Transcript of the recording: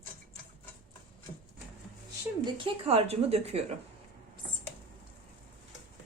Şimdi kek harcımı döküyorum.